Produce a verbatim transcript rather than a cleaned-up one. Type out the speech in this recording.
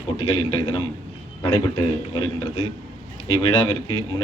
போட்டிகள் இன்றைய தினம் நடைபெற்று வருகின்றது. இவ்விழாவிற்கு.